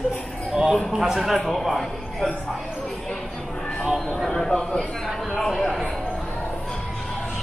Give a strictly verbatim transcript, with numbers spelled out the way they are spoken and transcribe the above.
哦，他现在头发更长。好，大概到这里。